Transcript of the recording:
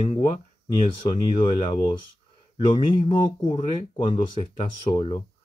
Lengua ni el sonido de la voz. Lo mismo ocurre cuando se está solo.